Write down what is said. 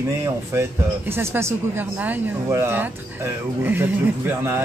En fait. Et ça se passe au Gouvernail, voilà, au théâtre. Au théâtre Le Gouvernail.